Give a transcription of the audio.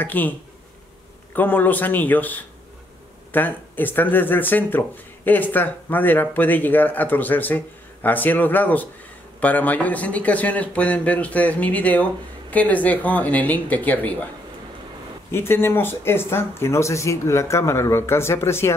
Aquí, como los anillos están desde el centro, esta madera puede llegar a torcerse hacia los lados. Para mayores indicaciones pueden ver ustedes mi video que les dejo en el link de aquí arriba. Y tenemos esta, que no sé si la cámara lo alcance a apreciar.